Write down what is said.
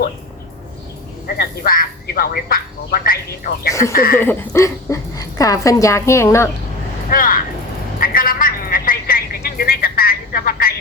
แล้วจังสิว่าสิเว้าให้ฟังว่าไก่บินออกจากกระตา ค่ะเพิ่นอยากแห้งเนาะ เออ อันกะละมังใส่ไก่ก็ยังอยู่ในกระตาอยู่แต่ว่าไก่